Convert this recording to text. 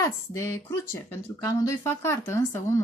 De cruce, pentru că amândoi fac artă, însă unul